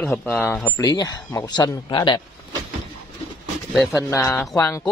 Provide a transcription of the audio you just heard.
Hợp lý nha, màu xanh khá đẹp. Về phần khoang cốp.